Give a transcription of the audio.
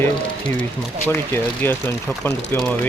છે. 20 મગફળી છે, 1156 રૂપિયામાં.